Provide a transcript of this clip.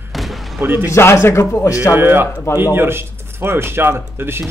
Polityk. Widziałeś, jak go o ścianę Yeah. In your, w twoją ścianę. Wtedy się